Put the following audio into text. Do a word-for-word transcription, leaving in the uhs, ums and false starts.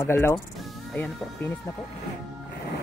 Magalaw. Ayan po, finish na po.